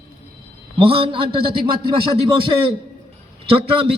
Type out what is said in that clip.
মহান আন্তর্জাতিক মাতৃভাষা দিবসে চট্টগ্রাম।